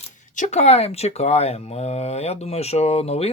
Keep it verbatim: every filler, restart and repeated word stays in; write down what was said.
Чекаємо, чекаємо. Е, Я думаю, що новини.